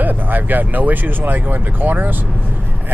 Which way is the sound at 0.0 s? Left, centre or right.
Right.